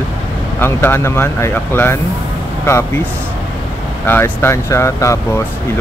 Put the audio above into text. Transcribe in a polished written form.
Ang daan naman ay Aklan, Capiz, Estancia, tapos